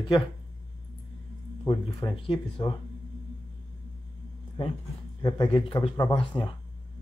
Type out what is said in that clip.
Aqui, ó. Por de frente aqui, pessoal. Tá vendo? Já peguei de cabeça para baixo assim, ó.